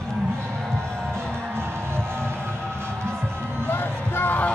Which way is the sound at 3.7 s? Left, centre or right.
Left.